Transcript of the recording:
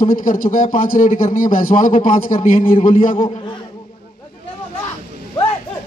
सुमित कर चुका है, 5 रेड करनी है भैंसवाल को, 5 करनी है नीरगोलिया को।